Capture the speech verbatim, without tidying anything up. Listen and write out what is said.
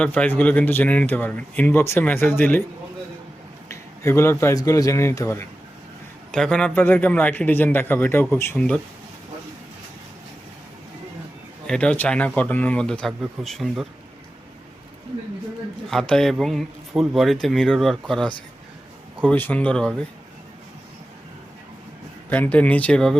প্রাইসগুলো কিন্তু জেনে নিতে পারবেন। ইনবক্সে মেসেজ দিলে এগুলোর প্রাইসগুলো জেনে নিতে পারেন। তো এখন আপনাদেরকে আমরা আরেকটি ডিজাইন দেখাবো, এটাও খুব সুন্দর। এটাও চায়না কটনের মধ্যে থাকবে, খুব সুন্দর। হাতায় এবং ফুল বডিতে মিরর ওয়ার্ক করা আছে খুবই সুন্দরভাবে। প্যান্টের নিচে এভাবে।